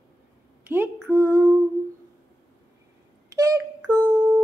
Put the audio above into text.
Kiku. Kiku.